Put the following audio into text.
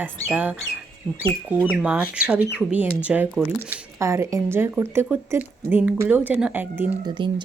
রাস্তা, পুকুর, মাঠ সবই খুবই এনজয় করি। আর এনজয় করতে করতে দিনগুলোও যেন একদিন দুদিন।